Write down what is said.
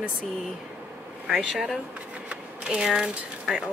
Eyeshadow, and I